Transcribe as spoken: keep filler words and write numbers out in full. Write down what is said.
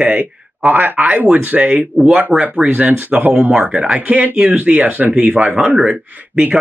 I, I would say what represents the whole market. I can't use the S and P five hundred because